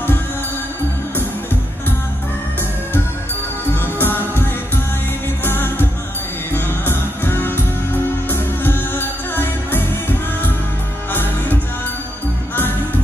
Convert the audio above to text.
นั้นตึงตัง เมื่อฝากใกล้ไปมีทางจะไม่มาก เธอใจไป อานิจจัง อานิ